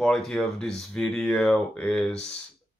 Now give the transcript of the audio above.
Quality of this video is